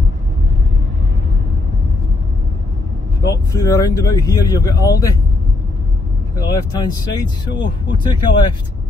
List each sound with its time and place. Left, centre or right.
3.2 s speech: centre
6.3 s speech: centre